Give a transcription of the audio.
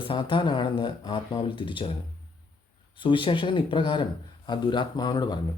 സാത്താനാണെന്ന് ആത്മാവിൽ തിരിച്ചറിഞ്ഞു. സുവിശേഷകൻ ഇപ്രകാരം ആ ദുരാത്മാവിനോട് പറഞ്ഞു.